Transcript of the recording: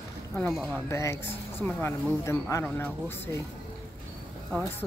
I don't know about my bags. Somebody want to move them. I don't know. We'll see. Oh, I still